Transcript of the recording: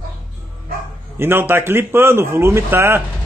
E não tá clipando, o volume tá.